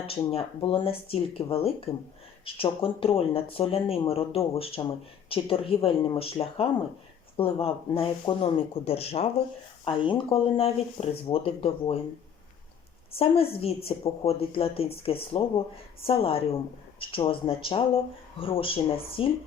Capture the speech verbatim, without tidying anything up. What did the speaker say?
Значення було настільки великим, що контроль над соляними родовищами чи торгівельними шляхами впливав на економіку держави, а інколи навіть призводив до воєн. Саме звідси походить латинське слово «саларіум», що означало гроші на сіль.